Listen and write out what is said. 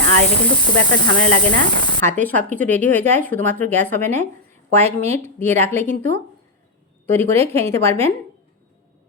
আর এটা কিন্তু খুব একটা ঝামেলা লাগে না, হাতে সব কিছু রেডি হয়ে যায়। শুধুমাত্র গ্যাস ওভেনে কয়েক মিনিট দিয়ে রাখলে কিন্তু তৈরি করে খেয়ে নিতে পারবেন।